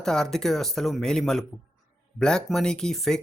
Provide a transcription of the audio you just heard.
ఆర్థిక వ్యవస్థలో మేలిమలుపు. బ్లాక్ మనీకి ఫేక్.